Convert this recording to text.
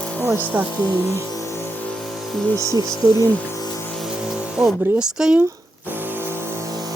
Ось так я її зі всіх сторін обризкаю.